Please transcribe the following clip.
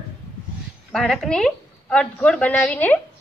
બાળકને અર્ધગોળ બનાવીને.